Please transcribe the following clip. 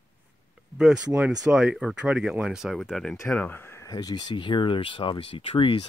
best line of sight, or try to get line of sight with that antenna. As you see here, there's obviously trees.